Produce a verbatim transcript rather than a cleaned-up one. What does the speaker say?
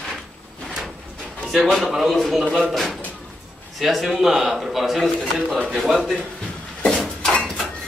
Y se aguanta para una segunda planta. Se hace una preparación especial para que aguante.